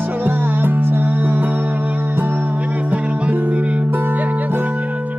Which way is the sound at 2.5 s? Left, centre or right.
Right.